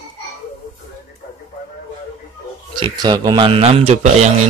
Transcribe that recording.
3,6. Coba yang ini.